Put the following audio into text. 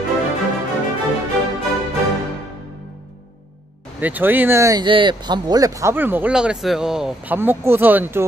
네, 저희는 이제 원래 밥을 먹으려 그랬어요. 밥 먹고선 좀.